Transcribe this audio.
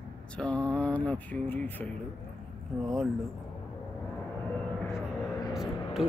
చాలా ప్యూరిఫైడ్ రాళ్ళు చుట్టూ.